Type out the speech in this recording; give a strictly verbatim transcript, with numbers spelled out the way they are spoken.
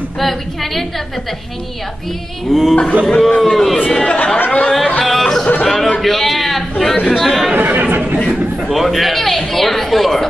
But we kind of ended up at the Hangy Uppy. Ooh. Yeah. I know where that goes. I know, guilty. Yeah, four o'clock. Four, yeah. Four Anyway, yeah, to four. like,